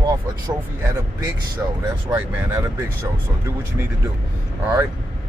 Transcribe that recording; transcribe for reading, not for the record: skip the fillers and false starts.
Off a trophy at a big show. That's right, man, at a big show. So do what you need to do. All right.